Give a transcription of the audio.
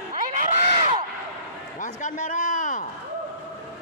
Ayo merah. Gaskan merah.